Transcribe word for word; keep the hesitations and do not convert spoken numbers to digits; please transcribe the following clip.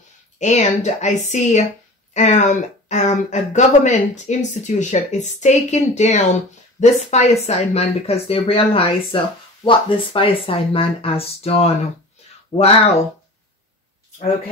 And I see um, um, a government institution is taking down this fire sign man because they realize uh, what this fire sign man has done. Wow. Okay.